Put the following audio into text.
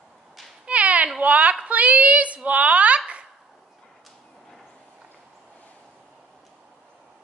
And walk, please. Walk.